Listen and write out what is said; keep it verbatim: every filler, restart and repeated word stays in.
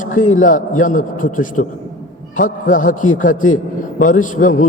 Aşkıyla yanıp tutuştuk. Hak ve hakikati, barış ve